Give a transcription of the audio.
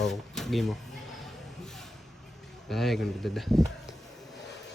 ગીમો. જય ગણપતિ દાદા.